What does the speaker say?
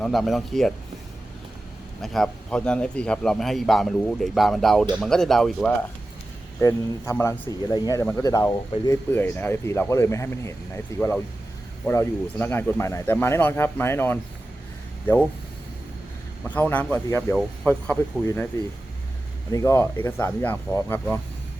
น้องดำไม่ต้องเครียด นะครับเพราะฉะนั้น FC ครับเราไม่ให้อีบามันรู้เดี๋ยวอีบามันเดาเดี๋ยวมันก็จะเดาอีกว่า เป็นธรรมรังสีอะไรเงี้ยเดี๋ยวมันก็จะเดาไปเรื่อยเปื่อยนะครับ FC เราก็เลยไม่ให้มันเห็นนะ FC ว่าเราอยู่สำนักงานกฎหมายไหน แต่มาแน่นอนครับมาแน่นอน เดี๋ยว มาเข้าน้ำก่อนทีครับเดี๋ยวค่อยเข้าไปคุยนะ FC อันนี้ก็เอกสารทุกอย่างพร้อมครับเนาะ